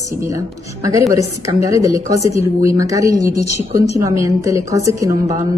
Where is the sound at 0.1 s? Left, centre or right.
Centre.